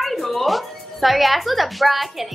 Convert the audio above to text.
Though. Sorry, so the bra can